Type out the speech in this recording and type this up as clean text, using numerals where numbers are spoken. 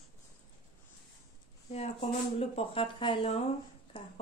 এয়া অকণমান বোলো প্ৰসাদ খাই লওঁ।